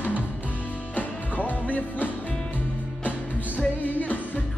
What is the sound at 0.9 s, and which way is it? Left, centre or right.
Music, left.